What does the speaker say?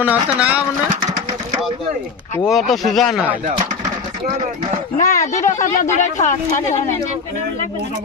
মনে হচ্ছে না, মানে ও তো সোজা না। না, দুটো কাতলা দুটো থাক, থাক।